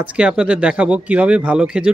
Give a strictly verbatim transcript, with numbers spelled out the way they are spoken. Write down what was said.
আজকে আপনাদের দেখাবো কিভাবে ভালো খেজুর।